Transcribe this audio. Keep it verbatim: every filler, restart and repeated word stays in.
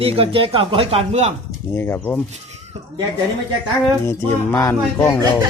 นี่ก็แจกกับร้อยการเมือง นี่ครับผม แจกแต่นี่ไม่แจกตังค์เหรอ นี่ทีมม่านกล้องเรา